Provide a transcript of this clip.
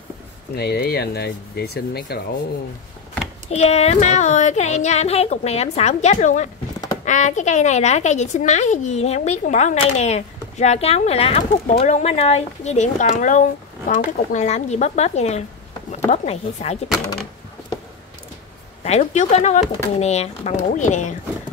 Cái này để dành vệ sinh mấy cái lỗ. Ghê lắm má ơi, cái này em nha, em thấy cục này em sợ em chết luôn á. À, cái cây này là cây vệ sinh máy hay gì thì không biết, con bỏ trong đây nè. Rồi cái ống này là ống hút bụi luôn mấy anh ơi, dây điện còn luôn. Còn cái cục này làm gì bóp bóp vậy nè. Bóp này thì sợ chết mẹ. Tại lúc trước đó nó có cục này nè, bằng mũ gì nè.